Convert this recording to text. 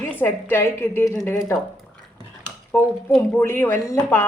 സെറ്റായി കിട്ടിയിട്ടുണ്ട് കേട്ടോ. അപ്പോൾ ഉപ്പും പുളിയും എല്ലാം.